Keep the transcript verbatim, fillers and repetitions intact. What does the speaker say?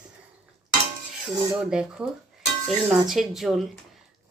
সুন্দর দেখো এই মাছের ঝোল।